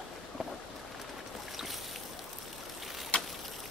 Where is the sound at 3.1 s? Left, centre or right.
Left.